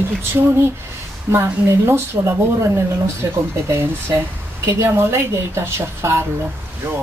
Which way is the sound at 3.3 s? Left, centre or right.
Right.